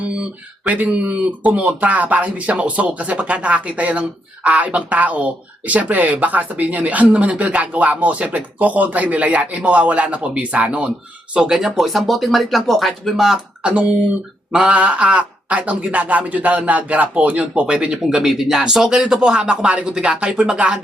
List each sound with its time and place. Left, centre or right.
0.7 s speech: right
11.3 s speech: centre
13.6 s speech: right
18.3 s speech: centre